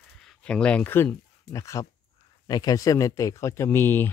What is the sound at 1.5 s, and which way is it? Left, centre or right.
Speech, left.